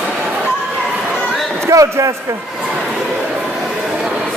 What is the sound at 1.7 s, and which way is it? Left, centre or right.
Speech, right.